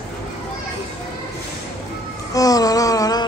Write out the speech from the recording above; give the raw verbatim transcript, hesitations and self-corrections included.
Oh là là là là.